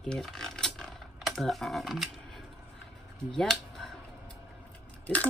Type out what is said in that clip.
It. But yep. This